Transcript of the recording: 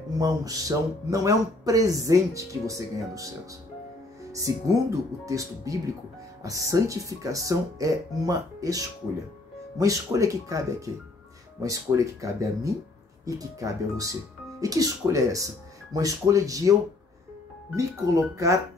uma unção, não é um presente que você ganha nos céus. Segundo o texto bíblico, a santificação é uma escolha. Uma escolha que cabe a quê? Uma escolha que cabe a mim e que cabe a você. E que escolha é essa? Uma escolha de eu me colocar